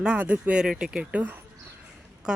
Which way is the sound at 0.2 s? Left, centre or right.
Right.